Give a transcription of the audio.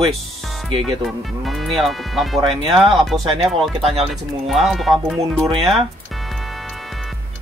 Wis, GG tuh. Ini lampu remnya, lampu sennya kalau kita nyalain semua. Untuk lampu mundurnya.